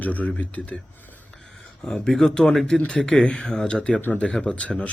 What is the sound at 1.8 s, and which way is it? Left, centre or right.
Speech, centre.